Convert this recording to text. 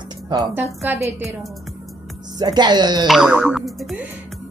हाँ। धक्का देते रहो। क्या?